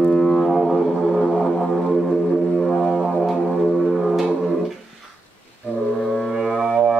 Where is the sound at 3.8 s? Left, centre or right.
Centre.